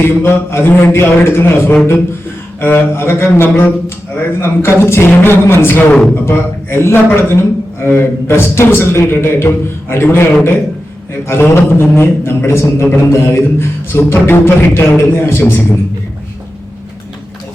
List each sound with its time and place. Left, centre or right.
0.0 s a man's voice: left